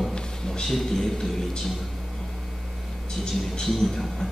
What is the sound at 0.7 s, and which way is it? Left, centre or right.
Speech, centre.